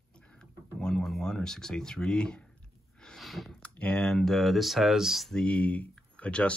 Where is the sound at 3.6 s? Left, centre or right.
Left.